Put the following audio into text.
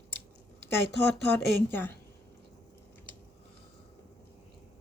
ไก่ทอดทอดเองจ้ะ